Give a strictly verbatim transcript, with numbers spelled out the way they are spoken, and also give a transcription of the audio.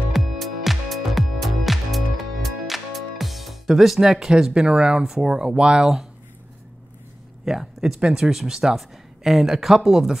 So this neck has been around for a while. Yeah, it's been through some stuff. And a couple of the